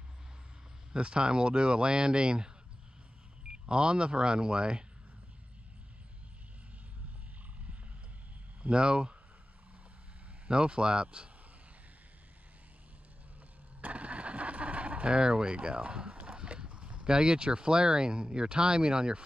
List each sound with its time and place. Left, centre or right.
0.9 s speech: right
8.6 s speech: right
10.5 s speech: right
13.7 s a sound: right